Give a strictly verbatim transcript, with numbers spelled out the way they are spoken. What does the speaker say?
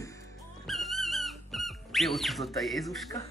Jót hozott a Jézuska.